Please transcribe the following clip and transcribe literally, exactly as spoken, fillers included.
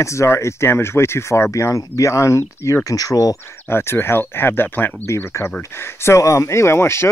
Chances are it's damaged way too far beyond beyond your control uh, to help have that plant be recovered. So um, anyway, I want to show